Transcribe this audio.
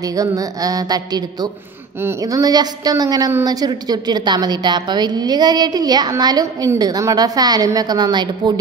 ഒന്ന് തട്ടിയെടുത്തു. ഇതൊന്ന് ജസ്റ്റ് ഒന്ന് ഇങ്ങനെ ഒന്ന് ചുരുട്ടി ചുരുട്ടി എടുത്താൽ മതി കേട്ടോ. അപ്പോൾ വലിയ കാര്യമായിട്ടില്ല, എന്നാലും ഉണ്ട്. നമ്മുടെ ഫാനുമ്മയൊക്കെ നന്നായിട്ട് പൊടി.